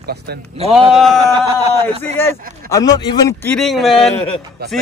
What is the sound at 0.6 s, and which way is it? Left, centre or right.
Speech, right.